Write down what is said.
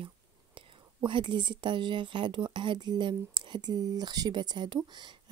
وهاد les étagères هادو، هاد الخشيبات هادو.